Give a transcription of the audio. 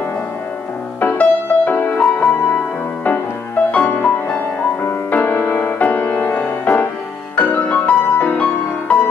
(no speech)